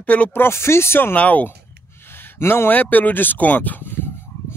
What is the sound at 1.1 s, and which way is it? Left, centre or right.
Speech, left.